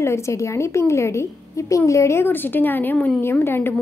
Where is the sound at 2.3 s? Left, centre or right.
Left.